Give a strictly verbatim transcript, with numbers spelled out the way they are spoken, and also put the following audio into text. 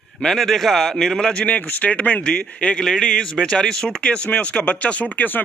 मैंने देखा निर्मला जी ने एक स्टेटमेंट दी, एक लेडीज बेचारी सूटकेस में, उसका बच्चा सूटकेस में।